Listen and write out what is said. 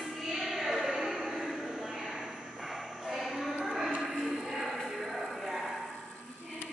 Stand there waiting for him to land. Like, remember how you couldn't do that with Zero? Yeah. You can't.